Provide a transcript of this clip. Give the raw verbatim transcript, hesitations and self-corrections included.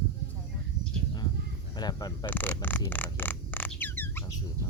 ใช่เนาะ อืมเวลาไปไปเปิดบัญชีเนี่ยก็เขียนหนังสือเนาะ.